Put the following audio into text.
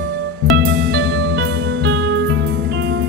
(no speech)